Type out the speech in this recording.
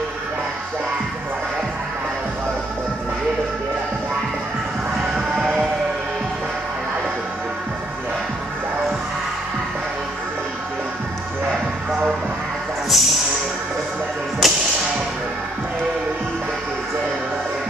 Got shot, so I guess I gotta work with a little bit of got. Like, hey, I like the beautiful. Yeah, I'm so high, I can't see you. Yeah, both eyes on the money, it's looking ugly. Man, these bitches in looking.